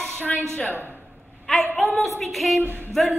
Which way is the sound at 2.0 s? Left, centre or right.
Centre.